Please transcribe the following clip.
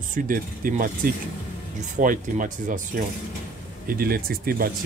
Sur des thématiques du froid et climatisation et d'électricité bâtie.